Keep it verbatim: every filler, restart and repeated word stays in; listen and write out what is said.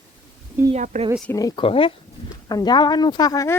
એ આપણે વેસી નાખ્યો હે. અને જવાનું થાય.